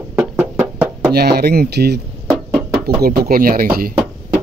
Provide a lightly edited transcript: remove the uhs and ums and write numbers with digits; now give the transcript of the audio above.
Nyaring di pukul-pukul nyaring sih.